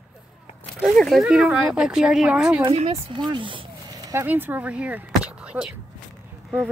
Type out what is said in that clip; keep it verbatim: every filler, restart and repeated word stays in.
Perfect. Like we don't like we already don't have one. We missed one. That means we're over here. Checkpoint two. We're over.